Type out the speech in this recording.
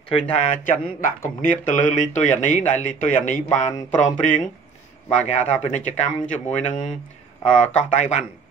ឃើញថាចិនដាក់គំនាបទៅលើលីទុយអានី ដែលលីទុយអានីបានព្រមព្រៀង បាទ គេហៅថាពាណិជ្ជកម្មជាមួយនឹងកោះតៃវ៉ាន់។